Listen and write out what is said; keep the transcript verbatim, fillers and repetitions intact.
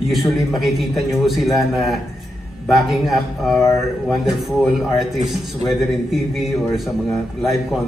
Usually makikita nyo sila na backing up our wonderful artists, whether in T V or sa mga live concerts.